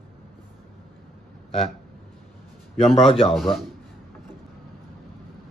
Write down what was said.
哎，元宝饺子。